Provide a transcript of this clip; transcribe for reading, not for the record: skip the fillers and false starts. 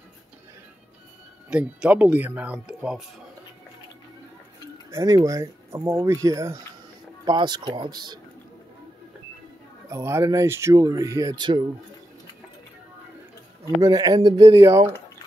I think double the amount off. Anyway, I'm over here. Boscov's. A lot of nice jewelry here too. I'm going to end the video.